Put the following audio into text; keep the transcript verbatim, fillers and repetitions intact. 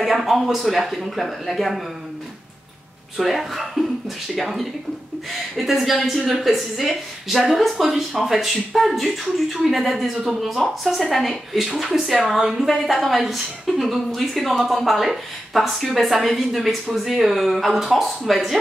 La gamme Ambre Solaire, qui est donc la, la gamme euh, solaire de chez Garnier. Était-ce bien utile de le préciser? J'ai adoré ce produit en fait, je suis pas du tout du tout une adepte des autobronzants, sauf cette année, et je trouve que c'est un, une nouvelle étape dans ma vie. Donc vous risquez d'en entendre parler parce que bah, ça m'évite de m'exposer euh, à outrance, on va dire.